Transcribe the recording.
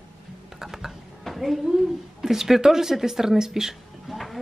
Пока-пока. Ты теперь тоже с этой стороны спишь?